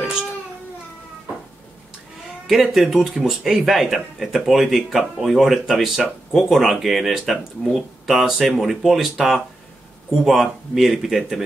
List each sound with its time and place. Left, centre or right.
2.4 s speech: centre